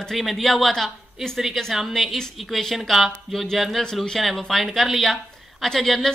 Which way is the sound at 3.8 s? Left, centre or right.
Centre.